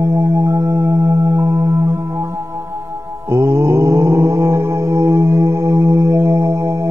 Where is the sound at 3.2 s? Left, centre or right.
Right.